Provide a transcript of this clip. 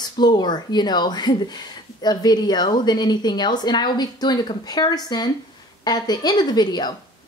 Explore, you know, a video than anything else. And I will be doing a comparison at the end of the video.